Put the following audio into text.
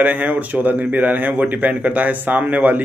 रहे हैं और 14 दिन भी रह रहे हैं, वो डिपेंड करता है सामने वाली।